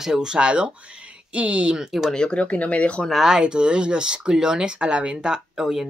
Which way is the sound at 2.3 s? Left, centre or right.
Left.